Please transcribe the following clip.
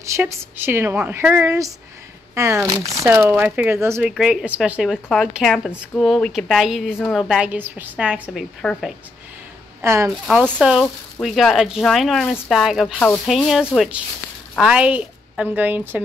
Chips. She didn't want hers. So I figured those would be great, especially with Clog Camp and school. We could baggie these in little baggies for snacks. It'd be perfect. Also, we got a ginormous bag of jalapenos, which I am going to